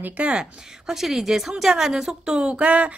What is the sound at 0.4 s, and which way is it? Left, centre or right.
Speech, centre.